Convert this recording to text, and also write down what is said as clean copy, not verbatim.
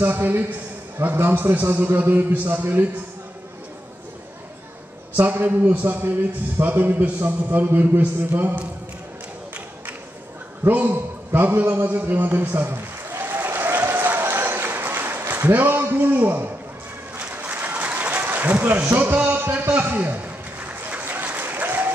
სახელით, აქ დამსწრე საზოგადოების სახელით, საკრებულოს სახელით, ბატონი ბესო სამწუხაროდ ვერ გვესწრება, რომ გაგვილამაზეთ დღევანდელი საღამო. ლევან გულუა, შოთა პერტახია.